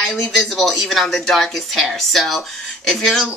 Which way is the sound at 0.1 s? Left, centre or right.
Centre.